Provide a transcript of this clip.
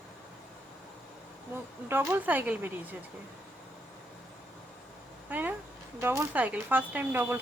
Double cycle বেরিয়েছে আজকে, তাই না? Double cycle, first time double.